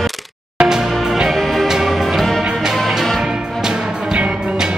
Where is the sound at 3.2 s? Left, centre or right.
Centre.